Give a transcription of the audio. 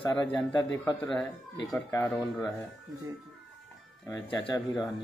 सारा जनता देखत रहे एकर का रोल रहे। जी। चाचा भी रहनी।